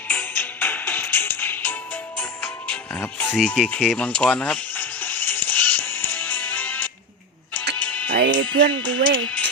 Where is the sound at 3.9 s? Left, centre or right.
Centre.